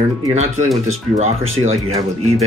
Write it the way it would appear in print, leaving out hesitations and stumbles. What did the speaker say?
You're not dealing with this bureaucracy like you have with eBay.